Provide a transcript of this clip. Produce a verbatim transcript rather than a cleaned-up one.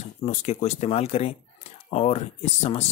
नुस्खे को इस्तेमाल करें और इस समस्या।